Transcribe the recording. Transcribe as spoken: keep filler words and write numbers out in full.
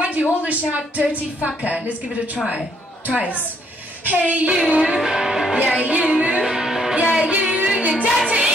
Want you all to shout, dirty fucker. Let's give it a try. Twice. Hey you, yeah you, yeah you, you dirty.